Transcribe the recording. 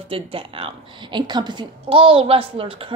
The Damned, encompassing all wrestlers.